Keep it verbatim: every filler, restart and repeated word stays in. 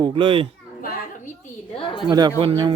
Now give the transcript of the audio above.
กเลย ปลาเขามีตีนเด้อ มาแล้วเพิ่นยัง